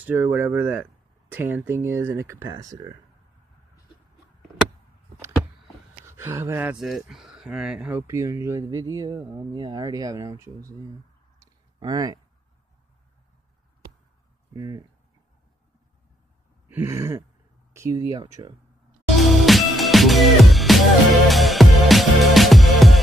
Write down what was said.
Whatever that tan thing is, and a capacitor. But that's it. Alright, hope you enjoyed the video. Yeah, I already have an outro, so yeah. Alright. Cue the outro.